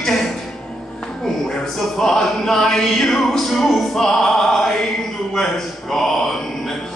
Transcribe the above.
Dead. Where's the fun I used to find? Where's it gone?